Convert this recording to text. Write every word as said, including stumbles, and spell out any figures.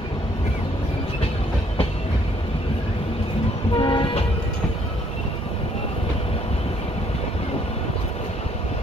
(no speech)